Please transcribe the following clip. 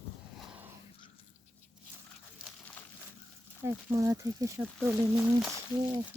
এক মোড়া থেকে সব তুলে নিয়েছি।